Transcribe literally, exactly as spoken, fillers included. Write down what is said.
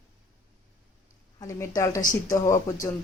হালিমের ডালটা সিদ্ধ হওয়া পর্যন্ত।